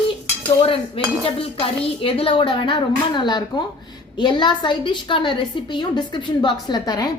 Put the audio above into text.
Toran, vegetable கறி எதுல ஓட வேணா ரொம்ப நல்லா இருக்கும். எல்லா சைட் டிஷ்க்கான ரெசிபியும் டிஸ்கிரிப்ஷன் பாக்ஸ்ல தரேன்.